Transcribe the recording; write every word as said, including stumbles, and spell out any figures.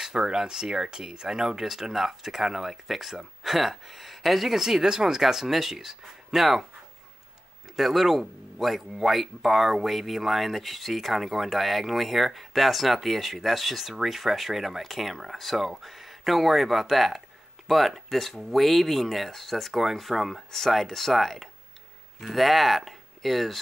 Expert on C R Ts. I know just enough to kinda like fix them. As you can see, this one's got some issues. Now, that little like white bar wavy line that you see kinda going diagonally here, that's not the issue. That's just the refresh rate on my camera. So don't worry about that. But this waviness that's going from side to side, that is